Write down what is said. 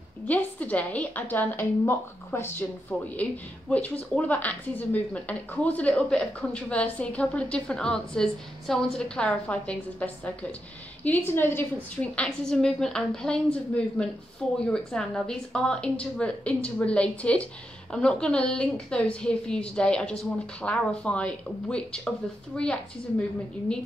Yesterday I done a mock question for you, which was all about axes of movement, and it caused a little bit of controversy, a couple of different answers, so I wanted to clarify things as best as I could. You need to know the difference between axes of movement and planes of movement for your exam. Now these are interrelated. I'm not going to link those here for you today. I just want to clarify which of the three axes of movement you need